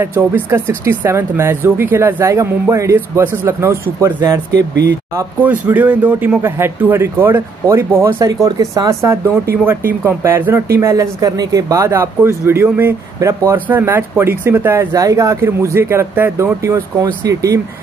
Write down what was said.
24 का 67th match जो कि खेला जाएगा Mumbai Indians versus Lucknow Super Giants के बीच। आपको इस वीडियो में दोनों टीमों का head to head record और ये बहुत सारे रिकॉर्ड के साथ साथ दोनों टीमों का टीम कंपैरिजन और टीम एनालिसिस करने के बाद आपको इस वीडियो में मेरा personal match prediction बताया जाएगा। आखिर मुझे क्या लगता है दोनों टीमों से कौन सी टीम